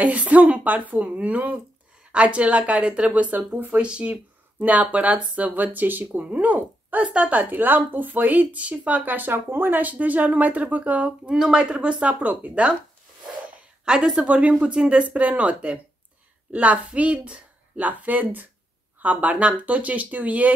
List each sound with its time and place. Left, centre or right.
0.0 s a woman's voice: right
3.8 s a woman's voice: right
4.1 s speech: right
7.5 s speech: right
11.2 s speech: centre
11.8 s a woman's voice: right
13.8 s a woman's voice: centre